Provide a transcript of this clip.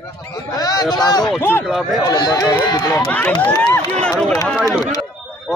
পাগ্ৰং অচুৰ ক্লাবে অলম্বাৰ ক্লাবক দিবলৈ সক্ষম হ'ল। আৰু অহাকাইলৈ।